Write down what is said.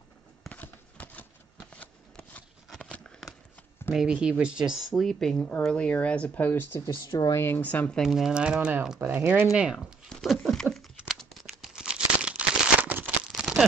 Maybe he was just sleeping earlier as opposed to destroying something then. I don't know, but I hear him now.